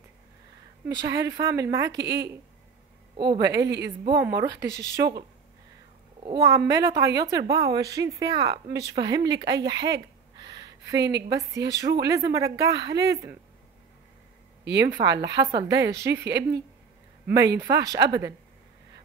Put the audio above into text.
مش عارف اعمل معاكي إيه، وبقالي أسبوع ما روحتش الشغل وعماله تعيطي 24 ساعة، مش فاهملك اي حاجة. فينك بس يا شروق؟ لازم ارجعها، لازم. ينفع اللي حصل ده يا شريف يا ابني؟ ما ينفعش ابدا.